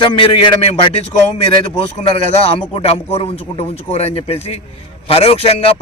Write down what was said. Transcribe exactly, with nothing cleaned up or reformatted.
మీరు ఈడ మేము పట్టించుకోము, మీరైతే పోసుకున్నారు కదా, అమ్ముకుంటే అమ్ముకోరు, ఉంచుకుంటే ఉంచుకోరు అని చెప్పేసి పరోక్షంగా.